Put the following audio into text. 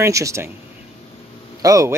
Interesting. Oh,